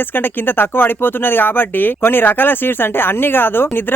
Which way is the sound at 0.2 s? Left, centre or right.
Left.